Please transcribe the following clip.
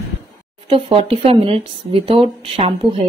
After 45 minutes without shampoo hair.